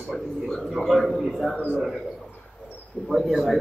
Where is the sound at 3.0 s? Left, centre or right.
Centre.